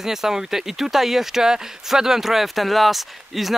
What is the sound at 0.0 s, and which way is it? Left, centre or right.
Speech, centre.